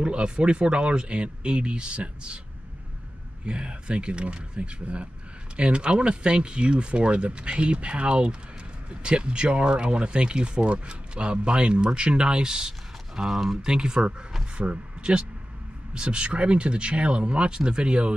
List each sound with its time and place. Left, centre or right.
0.0 s speech: right
3.4 s speech: right; by 13.7 s centre
13.7 s speech: centre